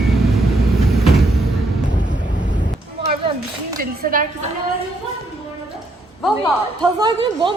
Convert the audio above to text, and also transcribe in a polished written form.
Ama harbiden düşününce lisede herkes Valla pazar günü bom.